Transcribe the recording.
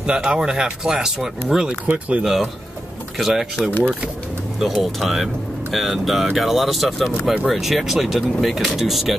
That hour and a half class went really quickly though, because I actually worked the whole time and got a lot of stuff done with my bridge. He actually didn't make us do sketches.